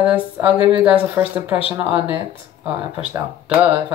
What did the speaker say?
I'll give you guys a first impression on it. Oh, I pushed down. Duh, if